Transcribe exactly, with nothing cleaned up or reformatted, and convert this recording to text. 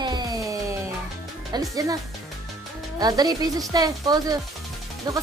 Alis dyan na. Ah, dali, pieces te. Pose. Doon ka.